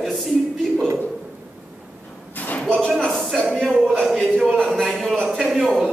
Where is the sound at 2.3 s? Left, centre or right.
Left.